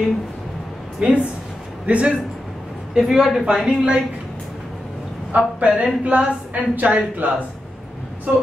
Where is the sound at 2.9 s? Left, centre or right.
Centre.